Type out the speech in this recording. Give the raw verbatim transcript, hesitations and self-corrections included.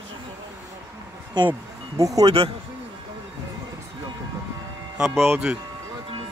О, бухой, да? Обалдеть.